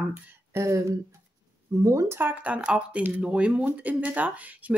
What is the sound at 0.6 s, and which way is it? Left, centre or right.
Speech, right.